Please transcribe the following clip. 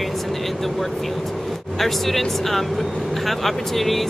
In the work field. Our students have opportunities.